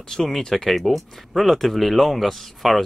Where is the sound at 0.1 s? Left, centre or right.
Centre.